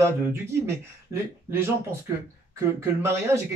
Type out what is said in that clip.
du guide, mais les gens pensent que le mariage est quelque